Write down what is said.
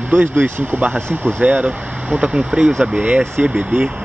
225/50, conta com freios ABS, EBD.